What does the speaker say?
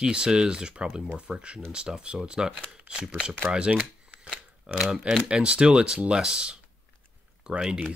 Pieces, there's probably more friction and stuff, so it's not super surprising. And still it's less grindy.